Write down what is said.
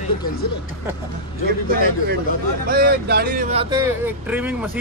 तो कैंसिल है, जो भी बता दिया बता दिया। भाई एक दाढ़ी नहीं बनाते, एक ट्रिमिंग मशीन।